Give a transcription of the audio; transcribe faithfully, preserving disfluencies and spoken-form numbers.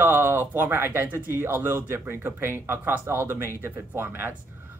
The format identity a little different comparing across all the many different formats.